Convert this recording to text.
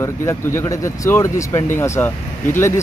कित्याक तुजे कडेन ते चड दीस पेंडींग आसा, इतले दीस.